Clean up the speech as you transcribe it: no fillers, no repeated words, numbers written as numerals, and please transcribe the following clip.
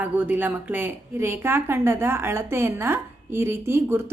ಆಗೋದಿಲ್ಲ ಮಕ್ಕಳೇ. ಈ ರೇಖಾಖಂಡದ ಅಳತೆಯನ್ನ ಈ ರೀತಿ ಗುರುತು.